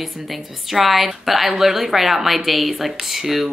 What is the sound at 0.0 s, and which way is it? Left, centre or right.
Speech, centre.